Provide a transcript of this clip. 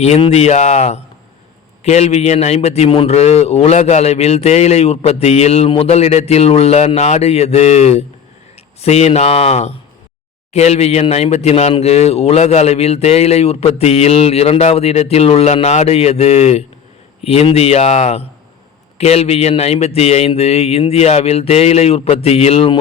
India. கேள்வி எண் 53. உலக அளவில் தேயிலை உற்பத்தியில் முதலிடத்தில் உள்ள நாடு எது? சீனா. கேள்வி எண் 54. உலக அளவில் தேயிலை உற்பத்தியில் இரண்டாவது இடத்தில் உள்ள நாடு எது? இந்தியா. கேள்வி எண் 55. இந்தியாவில் தேயிலை உற்பத்தியில்